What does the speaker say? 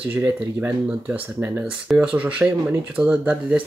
Pasižiūrėti, ar įgyvendinant juos ar ne, nes kai juos užrašai, manyčiau, tada dar didesnė.